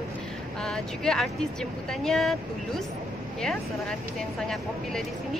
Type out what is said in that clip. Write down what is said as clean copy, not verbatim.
Juga artis jemputannya Tulus, ya, seorang artis yang sangat popular di sini.